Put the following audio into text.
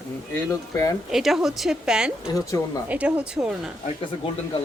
এই হলো প্যান্ট। এটা হচ্ছে প্যান্ট। এই হচ্ছে ওড়না। এটা হচ্ছে ওড়না। আরেকটা আছে গোল্ডেন কালার।